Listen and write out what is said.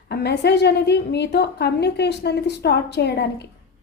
ఆ మెసేజ్ అనేది మీతో కమ్యూనికేషన్ అనేది స్టార్ట్ చేయడానికి.